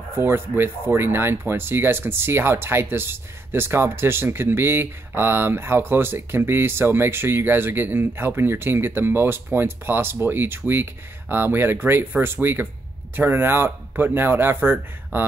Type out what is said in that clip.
Fourth with 49 points. So you guys can see how tight this competition can be, how close it can be. So make sure you guys are helping your team get the most points possible each week. We had a great first week of turning out, putting out effort.